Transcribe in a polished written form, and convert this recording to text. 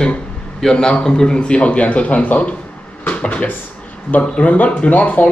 Your NavComputer and see how the answer turns out. But yes, but remember, do not fall